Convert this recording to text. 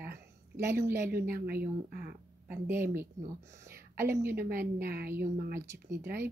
Lalong-lalo na ngayong pandemic, no? Alam nyo naman na yung mga jeepney driver,